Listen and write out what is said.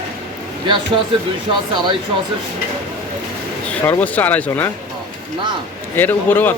150 আছে, 200 আছে, 250 আছে। সর্বোচ্চ 250 না? না, এর উপরেও।